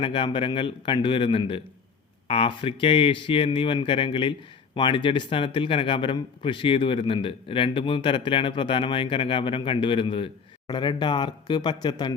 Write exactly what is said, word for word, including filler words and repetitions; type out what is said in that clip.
കനകാംബരങ്ങൾ കണ്ടുവരുന്നുണ്ട്. Africa, Asia എന്നീ വൻകരകളിൽ വാണിജ്യാടിസ്ഥാനത്തിൽ കനകാംബരം കൃഷി ചെയ്തു വരുന്നുണ്ട്. രണ്ട് മൂന്ന് തരത്തിലാണ് പ്രധാനമായും കനകാംബരം കണ്ടുവരുന്നത്. വളരെ ഡാർക്ക് പച്ചത്തണ്ട്.